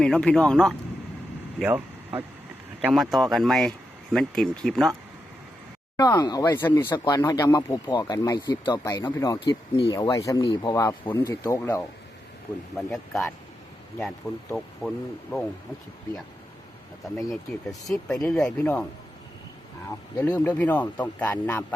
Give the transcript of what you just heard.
นี่เนาะพี่น้องเนาะ เดี๋ยวเฮาจั่งมาต่อกันใหม่ มันเต็มคลิปเนาะ พี่น้อง เอาไว้ส่ำนี้ซะก่อน เฮาจั่งมาพบพ้อกันใหม่คลิปต่อไปเนาะพี่น้อง คลิปนี้เอาไว้ส่ำนี้ เพราะว่าฝนสิตกแล้ว พุ้นบรรยากาศ ย้านฝนตกฝนลงมันสิเปียก แล้วก็แม่ใหญ่จืดก็ซิดไปเรื่อยๆ พี่น้อง เอา อย่าลืมเด้อพี่น้อง ต้องการน้ำปลา